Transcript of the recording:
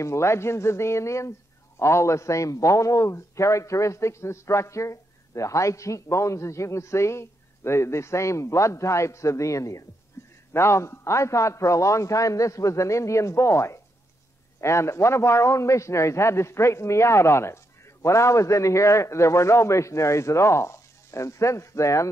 Legends of the Indians, all the same bonal characteristics and structure, the high cheekbones, as you can see, the same blood types of the Indians. Now, I thought for a long time this was an Indian boy, and one of our own missionaries had to straighten me out on it. When I was in here, there were no missionaries at all. And since then,